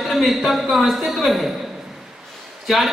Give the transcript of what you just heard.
में तप का अस्तित्व है। चारित्र।